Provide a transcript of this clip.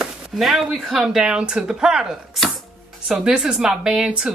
Now we come down to the products. So this is my Bantu.